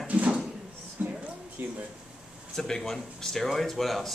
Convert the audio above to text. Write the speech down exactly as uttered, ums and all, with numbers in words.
Steroids? Humor. It's a big one. Steroids, what else?